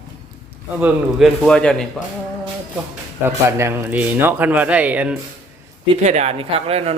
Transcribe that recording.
มาเบิ่งดูเฮือนครัวเจ้านี่ป๊าดโต คักปานหยังดีเนาะ คันว่าได้อันติดเพดานนี่คักแล้วเนาะ